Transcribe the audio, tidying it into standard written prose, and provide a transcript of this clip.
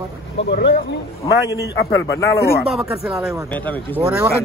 Maa ngi nii appel ba naa la woowaat. Serigne Babacar Sy laa lay wax. Mais tamit gis Boo wax.